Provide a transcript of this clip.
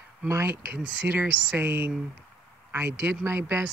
might consider saying, I did my best.